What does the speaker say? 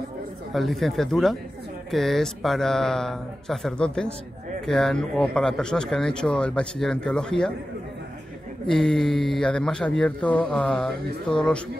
La licenciatura, que es para sacerdotes o para personas que han hecho el bachiller en teología, y además abierto a todos los